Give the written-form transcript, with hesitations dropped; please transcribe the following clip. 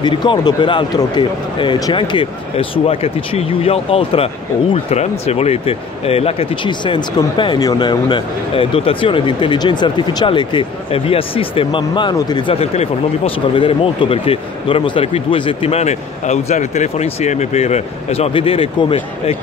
Vi ricordo peraltro che c'è anche su HTC U Ultra o Ultra, se volete, l'HTC Sense Companion, una dotazione di intelligenza artificiale che vi assiste man mano utilizzate il telefono. Non vi posso far vedere molto perché dovremmo stare qui 2 settimane a usare il telefono insieme per insomma, vedere come